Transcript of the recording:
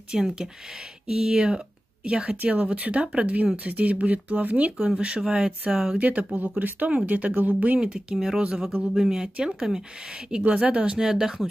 Оттенки. И я хотела вот сюда продвинуться, здесь будет плавник, он вышивается где-то полукрестом, где-то голубыми, такими розово-голубыми оттенками, и глаза должны отдохнуть.